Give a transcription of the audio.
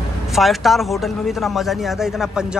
5 star hotel में भी इतना मज़ा नहीं आता इतना पंजाब।